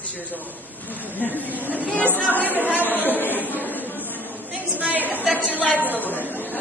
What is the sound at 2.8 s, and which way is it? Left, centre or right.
Speech, right.